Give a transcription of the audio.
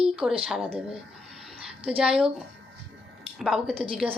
করে সাড়া দেবে। তো যাই হোক, বাবুকে তো জিজ্ঞাসা।